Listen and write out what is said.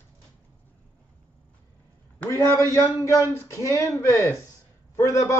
We have a Young Guns canvas for the